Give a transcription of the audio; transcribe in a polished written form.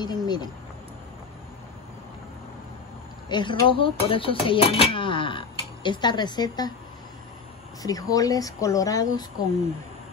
Miren, miren. Es rojo, por eso se llama esta receta frijoles colorados con